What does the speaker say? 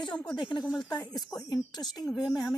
जो हमको देखने को मिलता है इसको इंटरेस्टिंग वे में हमें।